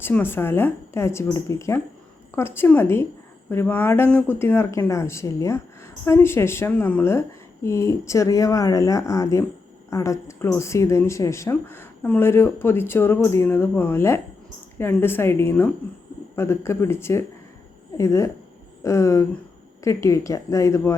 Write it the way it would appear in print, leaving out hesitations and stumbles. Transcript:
മസാല തേച്ച് പിടിപ്പിക്കുക. കുറച്ച് മതി, ഒരുപാടങ്ങ് കുത്തി നിറയ്ക്കേണ്ട ആവശ്യമില്ല. അതിനുശേഷം നമ്മൾ ഈ ചെറിയ വാഴല ആദ്യം ക്ലോസ് ചെയ്തതിന് ശേഷം നമ്മളൊരു പൊതിച്ചോറ് പൊതിയുന്നത് പോലെ രണ്ട് സൈഡിൽ നിന്നും പതുക്കെ പിടിച്ച് ഇത് കെട്ടി വയ്ക്കുക. ഇതുപോലെ.